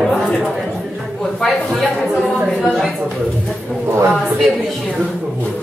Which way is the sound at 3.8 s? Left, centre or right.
Right.